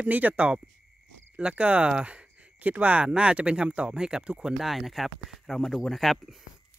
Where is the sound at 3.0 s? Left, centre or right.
Right.